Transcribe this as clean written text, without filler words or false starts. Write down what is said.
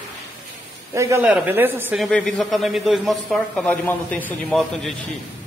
E aí galera, beleza? Sejam bem-vindos ao canal M2 Motostore, canal de manutenção de moto onde a gente